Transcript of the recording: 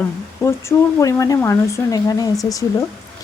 প্রচুর পরিমাণে মানুষজন এখানে এসেছিল।